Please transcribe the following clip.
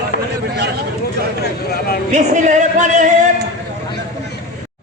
বিসমিল্লাহির রহমানির রহিম।